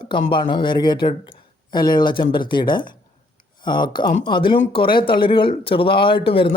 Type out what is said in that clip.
കമ്പാണ് variegated ഇലയുള്ള ചെമ്പരത്തിയുടെ. അതിലും കുറേ തളിരുകൾ ചെറുതായിട്ട് വരുന്ന.